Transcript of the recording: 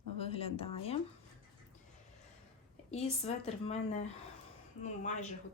Виглядає. І светр в мене, ну, майже готовий.